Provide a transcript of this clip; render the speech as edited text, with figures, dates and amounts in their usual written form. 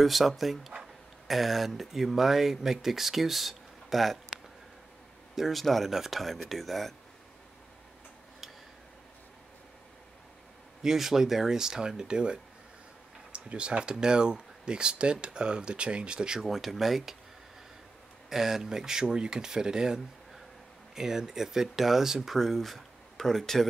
Something, and you might make the excuse that there's not enough time to do that. Usually there is time to do it. You just have to know the extent of the change that you're going to make and make sure you can fit it in. And if it does improve productivity,